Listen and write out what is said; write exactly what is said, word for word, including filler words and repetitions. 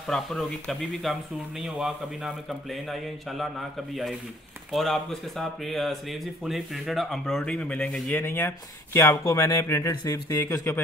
Proper होगी, कभी भी कम सूट नहीं हुआ, कभी ना हमें कंप्लेन आई है, इंशाल्लाह ना कभी आएगी। और आपको इसके साथ स्लीव्स भी फुल ही प्रिंटेड एम्ब्रॉयडरी में मिलेंगे। ये नहीं है कि आपको मैंने प्रिंटेड स्लीव्स दिए कि उसके ऊपर।